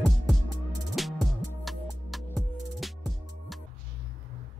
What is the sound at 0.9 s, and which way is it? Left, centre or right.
Music, centre.